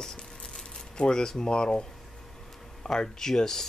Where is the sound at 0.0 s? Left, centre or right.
Centre.